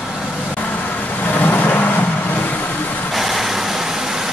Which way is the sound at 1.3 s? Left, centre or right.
Left.